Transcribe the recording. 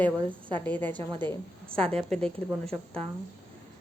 फ्लेवरसाठी त्याच्यामध्ये साधे आप्पे देखील बनवू शकता.